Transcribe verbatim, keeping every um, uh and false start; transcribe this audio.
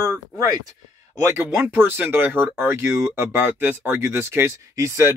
Right. Like one person that I heard argue about this, argue this case, he said,